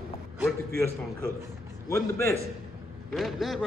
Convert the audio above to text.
Worked the Fiesta on colors. Wasn't the best. That.